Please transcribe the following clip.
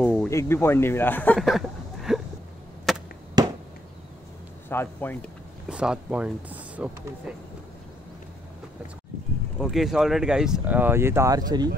एक भी पॉइंट नहीं मिला। 7 point. 7 points. Okay so alright guys, ये था आर्चरी।